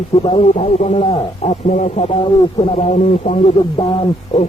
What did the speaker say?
সিপাহী ভাই বোনেরা, আপনারা সবাই সেনাবাহিনীর সঙ্গে যোগদান ও।